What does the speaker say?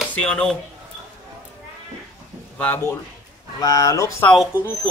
Shimano. Và lốp sau cũng của.